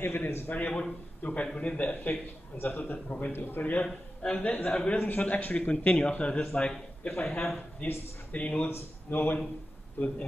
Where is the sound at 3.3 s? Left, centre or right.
Left.